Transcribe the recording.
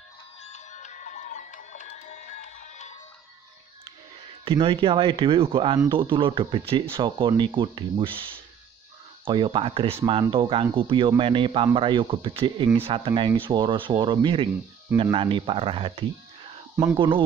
Dina iki awake dhewe uga antuk tuladha becik saka Nikodemus. Kaya Pak Krismanto kang kupiya menehi pamrayoga becik ing satengahing swara-swara miring ngenani Pak Rahadi, mengkono.